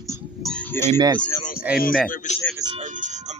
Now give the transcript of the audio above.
Amen. Amen.